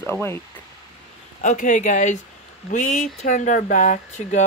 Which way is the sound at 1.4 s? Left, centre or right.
Left.